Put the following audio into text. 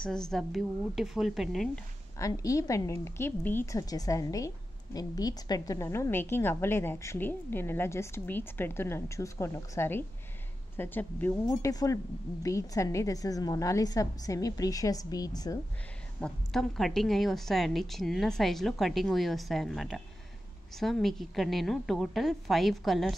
This is the beautiful pendant. And ఈ పెండెంట్కి beads వచ్చేసాయండి. నేను beads పెడుతున్నాను, మేకింగ్ అవ్వలేదు యాక్చువల్లీ. నేను ఇలా జస్ట్ బీడ్స్ పెడుతున్నాను, చూసుకోండి ఒకసారి. Such a beautiful beads అండి. This is Mona Lisa semi precious beads. మొత్తం కటింగ్ అయ్యి వస్తాయండి, చిన్న సైజులో కటింగ్ అయ్యి వస్తాయన్నమాట. సో మీకు ఇక్కడ నేను టోటల్ 5 కలర్స్.